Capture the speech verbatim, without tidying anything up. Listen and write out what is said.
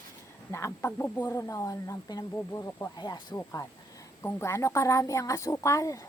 Na ang pagbuburo noon, ang pinambuburo ko ay asukal. Kung gaano karami ang asukal,